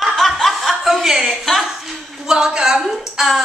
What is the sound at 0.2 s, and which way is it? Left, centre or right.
Chuckle, centre.